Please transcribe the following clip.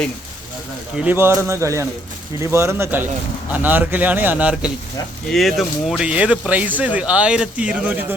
കിളിപാറുന്ന കളിയാണ്, കിളിപാറുന്ന കളി. അനാർക്കലിയാണ് അനാർക്കലി. ഏത് മൂഡ്, ഏത് പ്രൈസ് ഇത്? 1200.